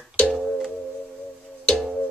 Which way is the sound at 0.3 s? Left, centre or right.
Centre.